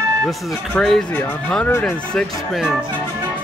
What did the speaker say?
This is crazy. 106 spins.